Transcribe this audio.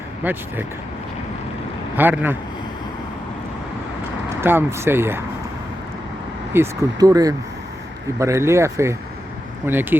Бачите, як гарно. Там все є. І скульптури, і барельєфи, вон які.